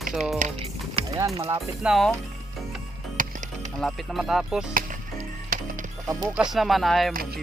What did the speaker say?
So, ayan, malapit na oh. Malapit na matapos. Baka bukas naman ay.